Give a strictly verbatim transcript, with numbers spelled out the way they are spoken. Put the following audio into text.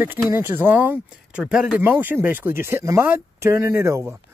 sixteen inches long. It's repetitive motion, basically just hitting the mud, turning it over.